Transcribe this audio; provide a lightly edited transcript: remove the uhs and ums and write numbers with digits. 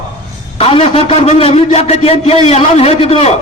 ಕಾಂಗ್ರೆಸ್ ಸರ್ಕಾರ ಬಂದ್ರೆ ಅಭಿವೃದ್ಧಿ ಆಕತಿ ಅಂತ ಹೇಳಿ ಎಲ್ಲಾರು ಹೇಳ್ತಿದ್ರು.